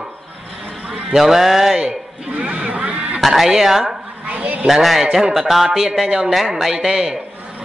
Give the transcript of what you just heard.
ញោមអើយ អត់អីទេហ៎? ហ្នឹងហើយ អញ្ចឹងបន្តទៀតទេញោមណា មិនអីទេ។